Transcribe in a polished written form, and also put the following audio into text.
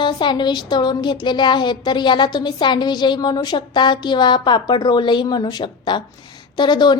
Sandwich तळून घेतलेले आहेत. तर याला तुम्ही सँडविचही म्हणू शकता किंवा पापड रोलही म्हणू शकता. तर दोन्ही.